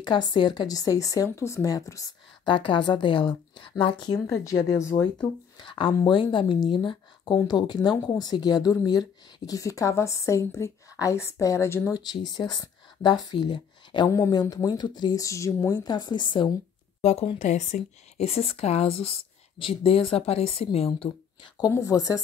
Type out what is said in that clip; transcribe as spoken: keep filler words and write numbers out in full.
Fica a cerca de seiscentos metros da casa dela. Na quinta, dia dezoito, a mãe da menina contou que não conseguia dormir e que ficava sempre à espera de notícias da filha. É um momento muito triste, de muita aflição, quando acontecem esses casos de desaparecimento. Como vocês